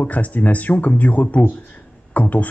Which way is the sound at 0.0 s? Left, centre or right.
Left.